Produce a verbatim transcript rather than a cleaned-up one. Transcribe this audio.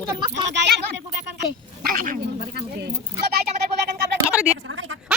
Hello guys, আমাদের বুবু এখন হ্যালো গাইস, আমাদের বুবু এখন।